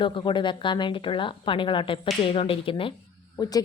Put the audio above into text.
ഇതൊക്കെ കൂടി വെക്കാൻ വേണ്ടിയിട്ടുള്ള പണികളാട്ടോ ഇപ്പോൾ ചെയ്തുകൊണ്ടിരിക്കുന്നത്. ഉച്ചയ്ക്ക്.